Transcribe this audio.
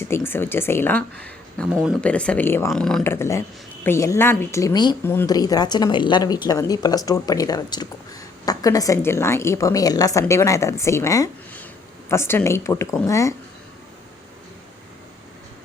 திங்ஸை வச்சு செய்யலாம். நம்ம ஒன்றும் பெருசாக வெளியே வாங்கணுன்றதில்ல. இப்போ எல்லார் வீட்லேயுமே முந்திரி திராட்சை நம்ம எல்லோரும் வீட்டில் வந்து இப்போல்லாம் ஸ்டோர் பண்ணி தான் வச்சுருக்கோம். டக்குன்னு செஞ்சிடலாம். எப்போவுமே எல்லா சண்டேவும் நான் ஏதாவது செய்வேன். ஃபஸ்ட்டு நெய் போட்டுக்கோங்க.